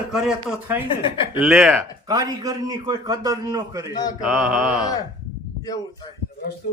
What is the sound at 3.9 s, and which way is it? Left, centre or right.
Speech, centre.